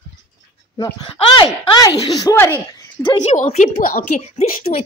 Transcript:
Ну, ай, ай, Жорик! Да елки-палки, да что это?